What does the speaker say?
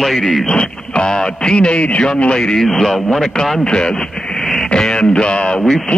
Ladies, teenage young ladies, won a contest, and we flew.